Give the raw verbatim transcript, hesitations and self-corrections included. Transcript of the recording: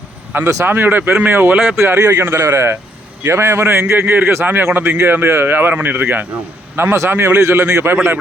அந்த சாமியோட பெருமையை உலகத்துக்கு அறிய வைக்கணும் தலைவரே. எவன் எவனும் எங்க எங்க இருக்க சாமியை கொண்டு வந்து இங்கே வந்து வியாபாரம் பண்ணிட்டு இருக்காங்க. நம்ம சாமியை வெளியே சொல்ல நீங்க பயப்பட்டா.